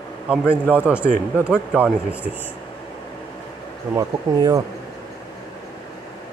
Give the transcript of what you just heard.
am Ventilator stehen. Der drückt gar nicht richtig. Mal gucken hier.